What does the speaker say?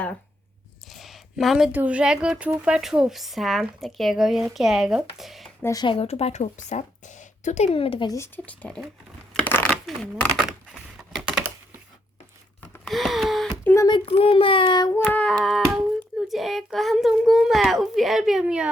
Mamy dużego chupa chupsa, takiego wielkiego, naszego chupa chupsa. Tutaj mamy 24. Otwieramy. I mamy gumę! Wow! Ludzie, ja kocham tą gumę! Uwielbiam ją!